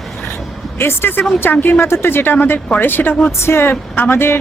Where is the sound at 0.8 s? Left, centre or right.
Left.